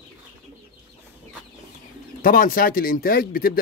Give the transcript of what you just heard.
طبعا ساعة الإنتاج بتبدا.